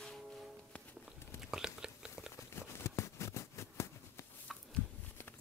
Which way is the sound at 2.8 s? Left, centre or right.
Left.